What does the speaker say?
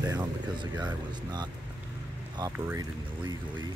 Down because the guy was not operating illegally.